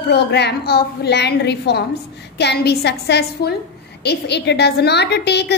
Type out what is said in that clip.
Program of land reforms can be successful if it does not take